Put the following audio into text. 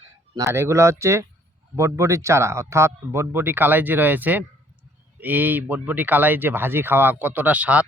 আর এগুলো হচ্ছে বটবটির চারা, অর্থাৎ বটবটি কালাই যে রয়েছে, এই বটবটি কালাই যে ভাজি খাওয়া কতটা স্বাদ।